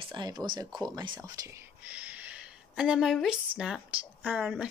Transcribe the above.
I've also caught myself too. And then my wrist snapped and my